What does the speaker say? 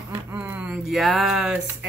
Yes.